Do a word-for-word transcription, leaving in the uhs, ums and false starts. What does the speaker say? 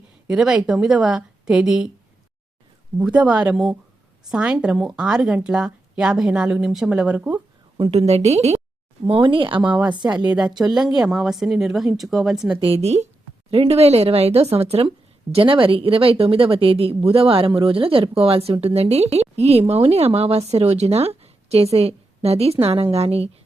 ఇరవై తొమ్మిదవ తేదీ బుధవారము సాయంత్రము ఆరు గంటల యాభై నాలుగు నిమిషముల వరకు ఉంటుందండి. మౌని అమావాస్య లేదా చొల్లంగి అమావాస్యని నిర్వహించుకోవాల్సిన తేదీ రెండు వేల ఇరవై ఐదో సంవత్సరం జనవరి ఇరవై తొమ్మిదవ తేదీ బుధవారం రోజున జరుపుకోవాల్సి ఉంటుందండి. ఈ మౌని అమావాస్య రోజున చేసే నదీ స్నానం కానీ.